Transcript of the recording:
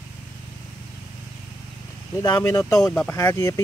នេះដើមវានៅតូចបាទប្រហែលជា